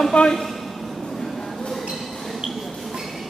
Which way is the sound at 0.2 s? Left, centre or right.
Left.